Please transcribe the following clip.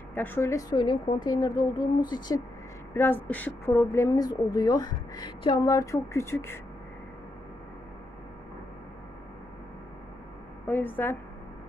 Ya şöyle söyleyeyim, konteynerde olduğumuz için biraz ışık problemimiz oluyor. Camlar çok küçük. O yüzden.